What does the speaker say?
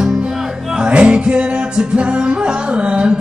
I ain't cut out to climb Highline.